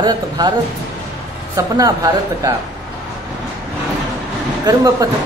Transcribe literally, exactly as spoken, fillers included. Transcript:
भारत भारत सपना भारत का, कर्मपथ.